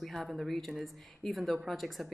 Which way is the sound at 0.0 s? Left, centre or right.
Centre.